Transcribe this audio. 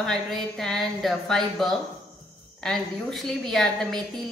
Carbohydrate and fiber, and usually we add the methi.